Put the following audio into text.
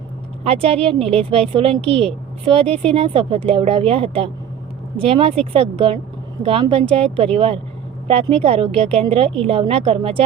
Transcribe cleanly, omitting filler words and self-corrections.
આચાર્ય નિલેશભાઈ સોલંકીએ સ્વદેશીના શપથ લેવડાવ્યા હતા. જેમાં શિક્ષકગણ, ગ્રામ પંચાયત પરિવાર, પ્રાથમિક આરોગ્ય કેન્દ્ર ઇલાવના કર્મચારી.